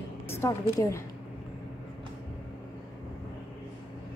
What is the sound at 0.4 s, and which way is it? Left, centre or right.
Speech, centre.